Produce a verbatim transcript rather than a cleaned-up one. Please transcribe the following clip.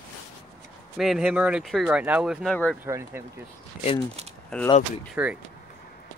Me and him are in a tree right now with no ropes or anything, we're just in a lovely tree.